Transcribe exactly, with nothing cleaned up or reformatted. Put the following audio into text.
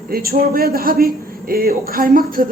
E, çorbaya daha bir e, o kaymak tadı.